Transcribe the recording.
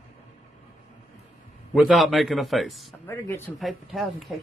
Without making a face. I better get some paper towels in case.